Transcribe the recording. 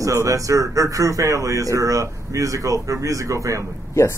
So that's her true family is her musical family. Yes.